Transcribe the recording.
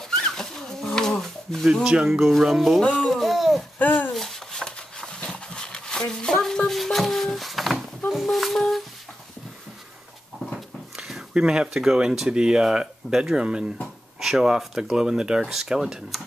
The Jungle Rumble. And mama, mama, mama. We may have to go into the bedroom and show off the glow-in-the-dark skeleton.